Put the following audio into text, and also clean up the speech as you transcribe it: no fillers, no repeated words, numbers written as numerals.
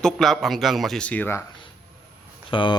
Tuklap hanggang masisira. So,